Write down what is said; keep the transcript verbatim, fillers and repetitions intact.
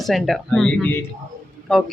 Eighty eight. Okay.